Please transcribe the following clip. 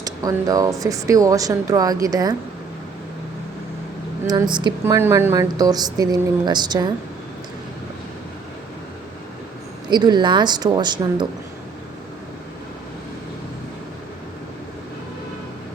ಒಂದು 50 ವಾಶ್ ಅಂತೂ ಆಗಿದೆ. ನಾನು ಸ್ಕಿಪ್ ಮಾಡಿ ಮಾಡಿ ಮಾಡಿ ತೋರಿಸ್ತಿದ್ದೀನಿ ನಿಮ್ಗಷ್ಟೇ. ಇದು ಲಾಸ್ಟ್ ವಾಶ್ ನಂದು.